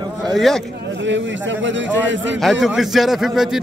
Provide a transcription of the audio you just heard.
ياك؟ هادو كرسالة في مدينة.